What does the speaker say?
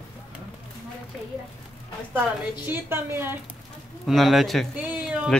Ahí está la lechita, mira. Una leche.